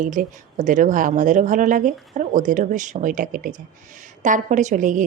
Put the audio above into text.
দেখলে ওদেরও আমাদেরও ভালো লাগে আর ওদেরও বেশ সময়টা কেটে যায়। তারপরে চলে গিয়ে।